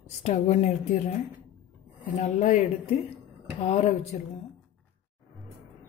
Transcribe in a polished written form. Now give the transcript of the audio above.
ஸ்டவ்வை நிறுத்திடுறேன். நல்லா எடுத்து ஆற வச்சுருவோம்.